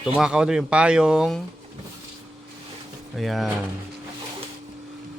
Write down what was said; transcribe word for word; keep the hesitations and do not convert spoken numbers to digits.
Ito mga kawander yung payong. Ayan.